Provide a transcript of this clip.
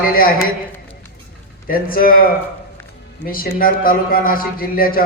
आलेले आहेत. त्यांचं मी सिन्नर तालुका नाशिक जिल्ह्याच्या.